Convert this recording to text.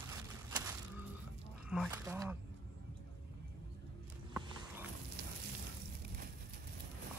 My God.